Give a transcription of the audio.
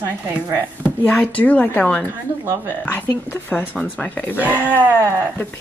My favorite. Yeah, I do like that one. I kind of love it. I think the first one's my favorite. Yeah. The